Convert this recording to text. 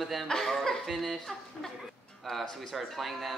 Of them were already finished, so we started playing them.